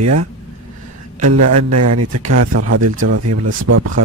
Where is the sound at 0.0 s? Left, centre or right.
Right.